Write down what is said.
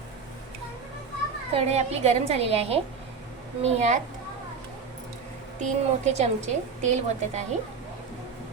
कढई आपली गरम झालेली आहे. मी ह्यात 3 मोठे चमचे तेल ओतत आहे.